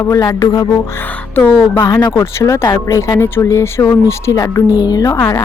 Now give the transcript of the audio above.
লাড্ডু খাবো, তো বাহানা করছিল। তারপরে এখানে চলে এসে ও মিষ্টি লাড্ডু নিয়ে নিল। আর